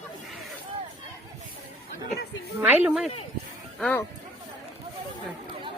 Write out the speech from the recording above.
মাৰিলো, মাৰিলো। অঁ।